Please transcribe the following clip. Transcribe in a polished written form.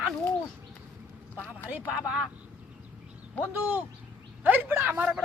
মানুষ, বাবা রে বাবা। বন্ধু, এই বড় আমার।